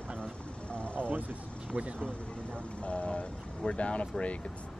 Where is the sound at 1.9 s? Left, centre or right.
Left.